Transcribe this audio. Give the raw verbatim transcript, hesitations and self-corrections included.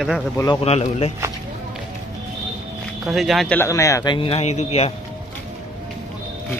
बोलो कना ले बोले कसे जहां चलाक कना या कहीं ना उदुक गया।